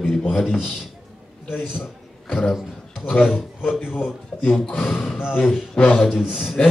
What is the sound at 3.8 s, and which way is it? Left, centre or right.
Speech, left.